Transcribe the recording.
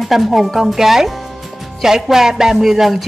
Tâm hồn con cái. Trải qua 30 lần.